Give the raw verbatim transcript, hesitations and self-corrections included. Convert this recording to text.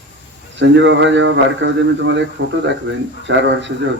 संजय बाबा जेव्हा बारका होते, मी तुम्हाला एक फोटो दाखवेन, चार वर्षाचे होते.